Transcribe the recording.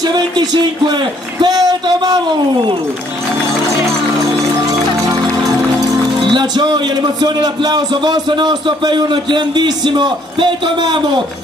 25, Petro Mamu! La gioia, l'emozione, l'applauso vostro e nostro per un grandissimo Petro Mamu.